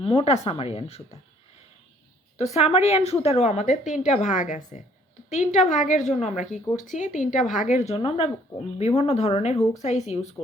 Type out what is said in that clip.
মোটা সামারিয়ান সুতা। তো সামারিয়ান সুতারও আমাদের তিনটা ভাগ আছে। তো তিনটা ভাগের জন্য আমরা কি করছি, তিনটা ভাগের জন্য আমরা বিভিন্ন ধরনের hook size use.